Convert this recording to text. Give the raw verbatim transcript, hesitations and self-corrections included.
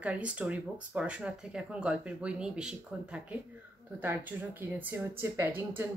Story books, পড়াশোনার থেকে এখন গল্পের বই নিয়েই বেশিক্ষণ থাকে, তো তার জন্য কিনেছে হচ্ছে প্যাডিংটন।